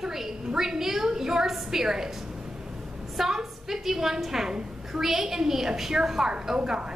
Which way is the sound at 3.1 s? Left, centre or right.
Centre.